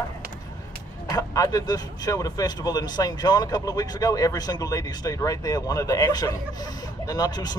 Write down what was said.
I did this show at a festival in St. John a couple of weeks ago. Every single lady stayed right there, wanted the action. They're not too smart.